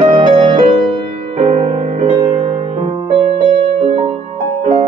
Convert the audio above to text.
(no speech)